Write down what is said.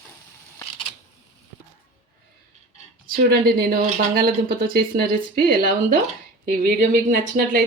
చూడండి, నేను బంగాళాదుంపతో చేసిన రెసిపీ ఎలా ఉందో. ఈ వీడియో మీకు నచ్చినట్లయితే.